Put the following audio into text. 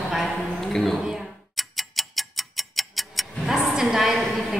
Verbreiten. Ne? Genau. Ja. Was ist denn dein